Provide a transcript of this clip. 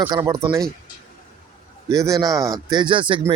కనబడుతున్నాయి. ఏదైనా తేజ సెగ్మెంట్.